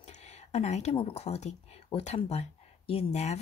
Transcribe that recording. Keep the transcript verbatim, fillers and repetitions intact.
An item of clothing, 옷 한 벌. You never.